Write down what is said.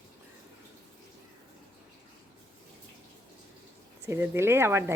ছেড়ে দিলেই আবার।